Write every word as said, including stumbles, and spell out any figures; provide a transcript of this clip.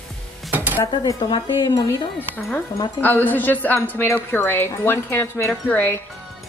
Lata de tomate molido. Uh-huh. Tomate. Oh, this is just um, tomato puree. Uh-huh. One can of tomato puree.